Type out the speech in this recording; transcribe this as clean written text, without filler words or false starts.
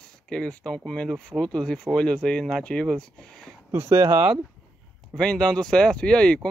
Que eles estão comendo frutos e folhas aí nativas do cerrado. Vem dando certo. E aí, como